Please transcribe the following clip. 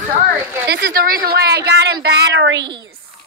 This is the reason why I got him batteries.